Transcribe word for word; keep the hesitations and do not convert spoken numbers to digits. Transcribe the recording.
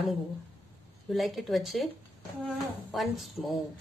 You like it, Vachi? Once more.